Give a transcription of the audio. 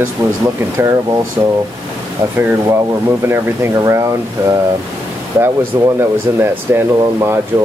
This was looking terrible, so I figured while we're moving everything around, that was the one that was in that standalone module.